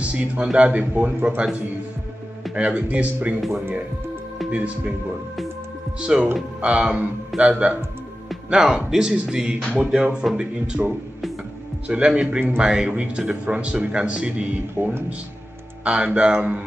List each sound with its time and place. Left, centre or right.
0.0 s speech: right
3.3 s speech: centre
4.5 s speech: right
5.9 s speech: centre
11.9 s speech: centre
14.8 s speech: right
15.8 s speech: centre